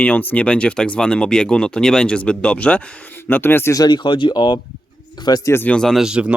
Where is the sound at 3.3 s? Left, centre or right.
Left.